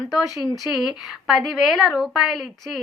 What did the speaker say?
సంతోషించి 10,000 రూపాయలు ఇచ్చి.